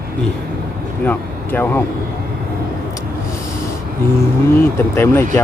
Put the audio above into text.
นี่พี่น้องแก้วเฮา เต็มๆเลยแจ่ว